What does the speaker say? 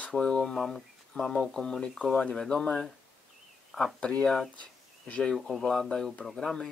Svojou mamou komunikovať vedome a prijať, že ju ovládajú programy?